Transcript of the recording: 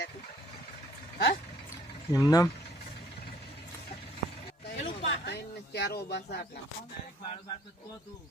હા. એમને. ત્રણ ને ચાર ઓબા છે આટલા.